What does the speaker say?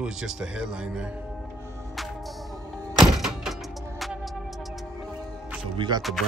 Was just a headliner. So we got the